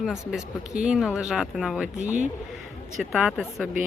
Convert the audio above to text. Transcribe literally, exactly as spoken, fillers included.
Можна собі спокійно лежати на воді, читати собі.